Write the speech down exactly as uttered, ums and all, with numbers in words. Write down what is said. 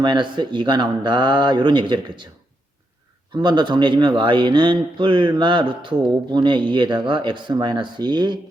이가 나온다. 이런 얘기죠. 이렇게 그렇죠. 한 번 더 정리해주면 y는 뿔마 루트 오분의 이에다가 엑스 마이너스 이.